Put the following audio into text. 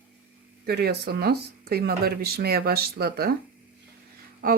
Görüyorsunuz kıymaları pişmeye başladı.